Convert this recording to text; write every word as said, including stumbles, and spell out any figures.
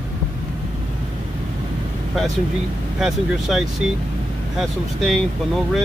Passenger, passenger side seat has some stains, but no rips.